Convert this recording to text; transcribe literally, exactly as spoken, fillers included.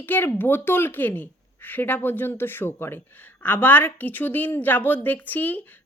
কেকের বোতল কেনে, সেটা পর্যন্ত শো করে। আবার কিছুদিন যাবৎ দেখছি।